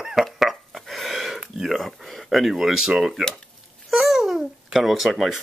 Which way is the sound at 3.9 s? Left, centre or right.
Centre.